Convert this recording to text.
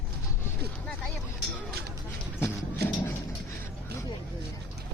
(no speech)